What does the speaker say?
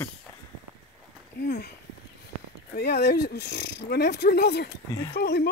But yeah, there's one after another. Like, holy moly.